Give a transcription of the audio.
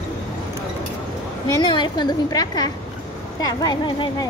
Mas não, era quando eu vim pra cá. Tá, vai, vai, vai, vai.